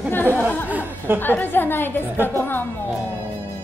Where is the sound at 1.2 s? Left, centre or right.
Left.